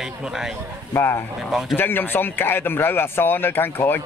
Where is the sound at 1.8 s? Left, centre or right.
Left.